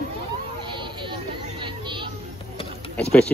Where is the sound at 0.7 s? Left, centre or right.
Centre.